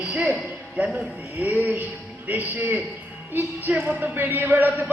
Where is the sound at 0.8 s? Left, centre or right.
Right.